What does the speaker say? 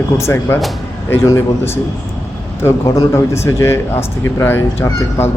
ঘটছে একবার, এই জন্যই বলতেছি। তো ঘটনাটা হইতেছে যে আজ থেকে প্রায় 4 থেকে 5।